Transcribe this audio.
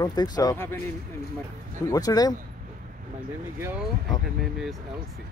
Don't think so. I don't have any. What's her name? My name is Miguel, and her name is Elsie.